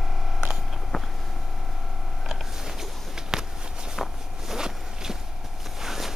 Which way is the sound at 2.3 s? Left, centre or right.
Centre.